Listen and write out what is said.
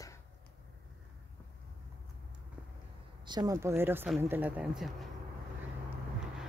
Llama poderosamente la atención.